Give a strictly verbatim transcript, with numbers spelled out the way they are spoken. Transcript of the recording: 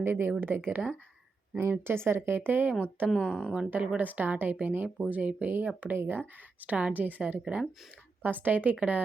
దేవుడి దగ్గర. నేను వచ్చేసరికి అయితే మొత్తం వంటలు కూడా స్టార్ట్ అయిపోయినాయి. పూజ అయిపోయి అప్పుడే ఇక స్టార్ట్ చేశారు ఇక్కడ. ఫస్ట్ అయితే ఇక్కడ.